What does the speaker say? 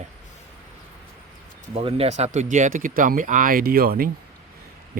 Bo rende 1 je tu kito ambik air dio ni.